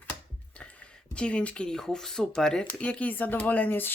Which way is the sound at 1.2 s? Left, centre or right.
Left.